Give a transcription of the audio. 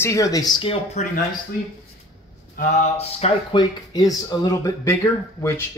See here, they scale pretty nicely. Skyquake is a little bit bigger, which